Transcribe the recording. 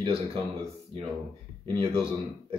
He doesn't come with, you know, any of those.